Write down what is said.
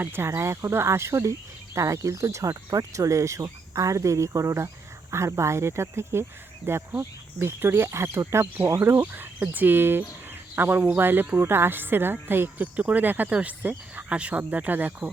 আর যারা এখনও আসোনি তারা কিন্তু ঝটপট চলে এসো, আর দেরি করো না। আর বাইরেটা থেকে দেখো ভিক্টোরিয়া এতটা বড় যে আমার মোবাইলে পুরোটা আসছে না, তাই একটু একটু করে দেখাতে আসছে। আর সন্ধ্যাটা দেখো।